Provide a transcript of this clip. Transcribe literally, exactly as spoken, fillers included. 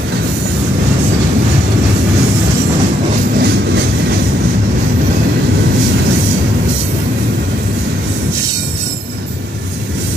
(no speech)